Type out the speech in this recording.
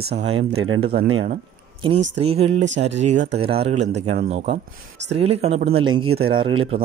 സഹായം തേടേണ്ടത് തന്നെയാണ്. ഇനി സ്ത്രീകളിലെ ശാരീരിക തകരാറുകൾ എന്തൊക്കെയാണെന്ന് നോക്കാം. സ്ത്രീകളിൽ കാണപ്പെടുന്ന ലൈംഗിക തകരാറുകളിൽ